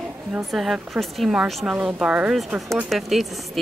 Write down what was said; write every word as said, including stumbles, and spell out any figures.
We also have crispy marshmallow bars for four fifty. It's a